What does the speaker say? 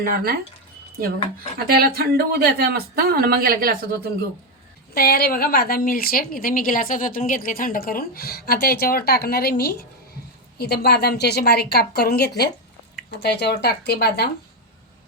होणार नाही. हे बघा, आता याला थंड होऊ द्यायचं आहे मस्त आणि मग याला गिलासात ओतून घेऊ. तयार आहे बघा बदाम मिल्कशेक. इथे मी गिलासात ओतून घेतले थंड करून. आता याच्यावर टाकणार आहे मी. इथे बदामचे असे बारीक काप करून घेतलेत. आता याच्यावर टाकते बदाम.